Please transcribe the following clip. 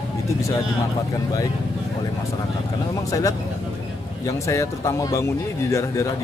Itu bisa dimanfaatkan baik oleh masyarakat. Karena memang saya lihat yang saya terutama bangun ini di daerah-daerah di